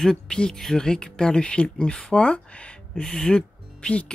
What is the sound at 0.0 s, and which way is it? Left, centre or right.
Speech, centre.